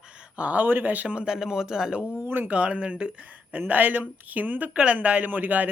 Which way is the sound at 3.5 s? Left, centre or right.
Right.